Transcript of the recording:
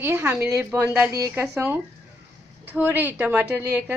हामीले बन्दा लिएका छौँ, थोरै टमाटर लिएका।